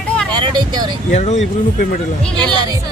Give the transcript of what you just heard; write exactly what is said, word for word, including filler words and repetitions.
ಎರಡು ಇದ್ದೇವ್ರಿ. ಎರಡು ಇಬ್ರು ಪೇಮೆಂಟ್ ಇಲ್ಲ? ಇಲ್ಲ ರೀ.